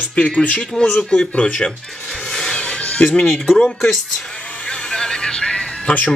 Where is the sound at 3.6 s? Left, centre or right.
Centre.